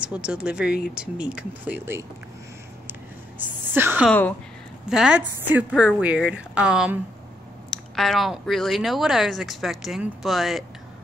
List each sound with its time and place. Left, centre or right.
0.0 s speech: centre
2.9 s a sound: centre
4.1 s speech: centre